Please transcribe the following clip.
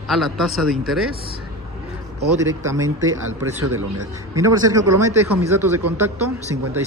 A la tasa de interés o directamente al precio de la unidad. Mi nombre es Sergio Colomé, te dejo mis datos de contacto, 55.